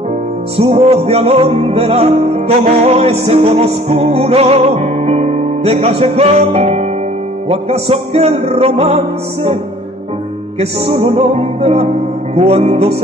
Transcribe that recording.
Su voz de alondra tomó ese tono oscuro de callejón, o acaso aquel romance que solo nombra cuando se